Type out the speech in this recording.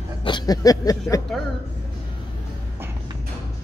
This is your third.